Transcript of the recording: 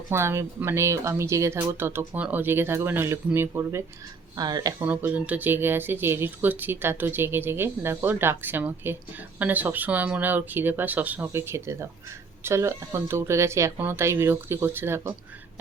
আমি জেগে থাকবো ততক্ষণ ও জেগে থাকবে, নইলে ঘুমিয়ে পড়বে। আর এখনও পর্যন্ত জেগে আছে, যে এডিট করছি তা তো জেগে জেগে দেখো ডাকছে আমাকে। মানে সবসময় মনে হয় ওর খিদে পায়, সবসময় ওকে খেতে দাও। চলো এখন তো উঠে গেছে, এখনও তাই বিরক্তি করছে দেখো।